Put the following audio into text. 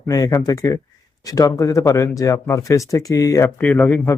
আপনি এখান থেকে সেটা অন করে দিতে পারবেন যে আপনার ফেস থেকে অ্যাপটি লগ ইন হবে।